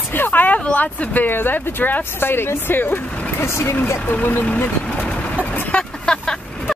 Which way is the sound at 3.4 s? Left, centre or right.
Left.